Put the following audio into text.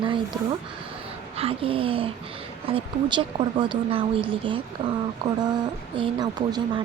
ಇದ್ದರು. ಹಾಗೆ ಅದೇ ಪೂಜೆಗೆ ಕೊಡ್ಬೋದು ನಾವು ಇಲ್ಲಿಗೆ ಕೊಡೋ ಏನು ನಾವು ಪೂಜೆ.